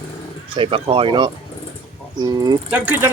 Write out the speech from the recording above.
ใส่ปลาคออีกเนาะ จังคือจัง